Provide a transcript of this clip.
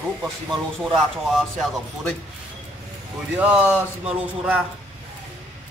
Lốp Shimano Sora cho xe dòng Touring. Đùi đĩa Shimano Sora.